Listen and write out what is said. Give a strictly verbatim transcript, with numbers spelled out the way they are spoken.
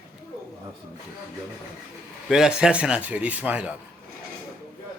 Nasıl bir tepki? Böyle sesle söyle İsmail abi.